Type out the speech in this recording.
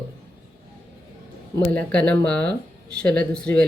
मला काना मा, शला दुसरी.